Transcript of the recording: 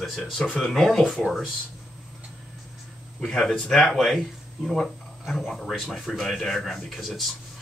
This is. So for the normal force, we have it's that way. You know what? I don't want to erase my free body diagram because it's